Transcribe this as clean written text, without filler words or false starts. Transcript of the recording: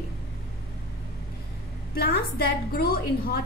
Plants that grow in hot